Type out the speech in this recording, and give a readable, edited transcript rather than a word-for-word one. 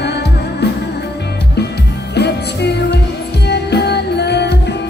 เก็บชีวิตที่เลื่อนลอย